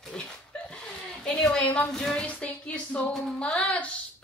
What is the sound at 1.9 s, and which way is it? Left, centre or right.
A woman's voice, centre.